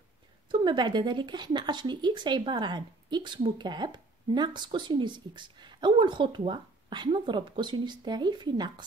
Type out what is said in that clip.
ثم بعد ذلك احنا h ل x عبارة عن x مكعب ناقص cosinus x. أول خطوة راح نضرب cosinus تاعي في ناقص.